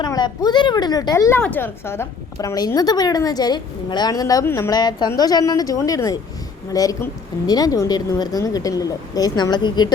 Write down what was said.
നമ്മളെ പുതിയൊരു വീഡിയോയിലോട്ട് എല്ലാ മറ്റവർക്കും സ്വാഗതം. അപ്പോൾ നമ്മൾ ഇന്നത്തെ പരിപാടി എന്ന് വെച്ചാൽ നിങ്ങൾ കാണുന്നുണ്ടാവും നമ്മളെ സന്തോഷമാണ് ചൂണ്ടിയിടുന്നത്. നിങ്ങളായിരിക്കും എന്തിനാ ചൂണ്ടിയിടുന്നത്, വെറുതെ ഒന്നും കിട്ടുന്നില്ലല്ലോ. ഗൈസ്, നമ്മളൊക്കെ കിട്ടും.